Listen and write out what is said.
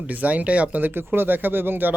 ডিজাইনটাই আপনাদেরকে খুলে দেখাবো এবং যারা